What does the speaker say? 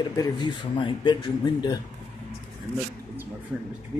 Get a better view from my bedroom window. And look, it's my friend Mr. B.